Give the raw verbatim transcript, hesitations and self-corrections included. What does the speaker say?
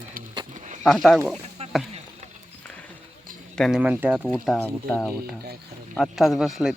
आटा गो. त्यांनी म्हणतात उठा उठा उठा. आत्ताच बसले.